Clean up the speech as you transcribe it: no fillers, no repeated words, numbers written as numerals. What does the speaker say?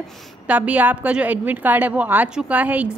तभी आपका जो एडमिट कार्ड है वो आ चुका है।